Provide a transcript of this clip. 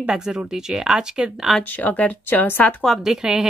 Feedback जरूर दीजिए। आज अगर 7 को आप देख रहे हैं।